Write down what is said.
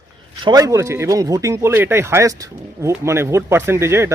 সবাই বলেছে এবং ভোটিং পোলে এটাই হায়েস্ট মানে ভোট পার্সেন্টেজে এটা।